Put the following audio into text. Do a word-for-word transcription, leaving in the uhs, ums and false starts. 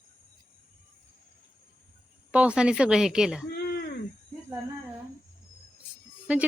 पावसाने सगळं हे केलं. हम्म. म्हणजे.